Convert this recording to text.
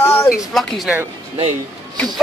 Iets plakjes nou. Nee.